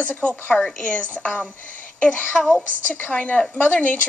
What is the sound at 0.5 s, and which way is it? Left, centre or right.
Speech, centre.